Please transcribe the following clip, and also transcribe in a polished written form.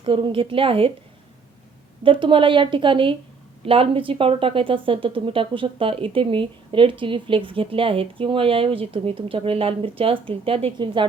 करून घेतल्या आहेत. जर तुम्हाला या ठिकाणी लाल मिरची पावडर टाकायचं असेल तर तुम्ही टाकू शकता. इथे मी red chilli flakes घेतले आहेत किंवा याऐवजी तुम्ही तुमच्याकडे लाल मिरच्या असतील त्या देखील जाड.